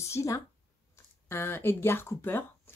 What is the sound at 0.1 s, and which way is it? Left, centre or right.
Speech, left.